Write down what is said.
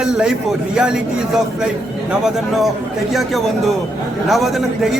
Life, realities of life. ನಾವು ಅದನ್ನು ತೆಗಿಯೋಕ್ಕೆ ಒಂದು, ನಾವು ಅದನ್ನು ತೆಗಿ.